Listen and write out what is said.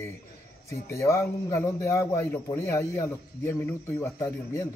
Si te llevaban un galón de agua y lo ponías ahí, a los 10 minutos iba a estar hirviendo.